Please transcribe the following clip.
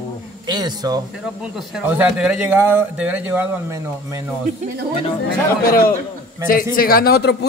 Eso. 0.0. O sea, te hubiera llegado al menos. Menos uno. Pero se gana otro punto.